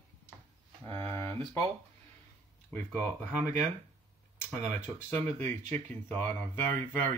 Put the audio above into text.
And this bowl, we've got the ham again. And then I took some of the chicken thigh and I very, very